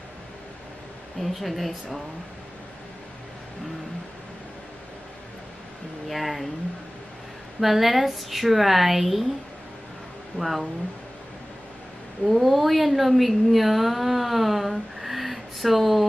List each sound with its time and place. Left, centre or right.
1.2 s a woman's voice: centre
6.0 s a woman's voice: centre
7.6 s a woman's voice: centre
10.4 s speech: left
12.3 s a woman's voice: centre